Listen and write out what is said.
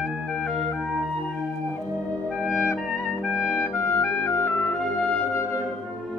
(no speech)